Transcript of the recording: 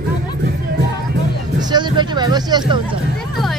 Celebrity भएपछि यस्तो हुन्छ।